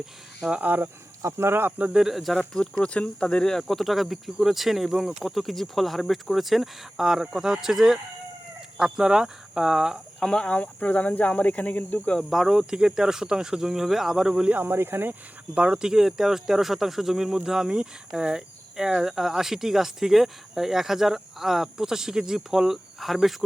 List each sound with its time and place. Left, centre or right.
0.6 s speech: right
1.2 s speech: right
2.0 s speech: centre
2.4 s speech: centre
10.2 s speech: centre; by 12.1 s left
12.3 s speech: centre
14.5 s speech: right
15.5 s speech: centre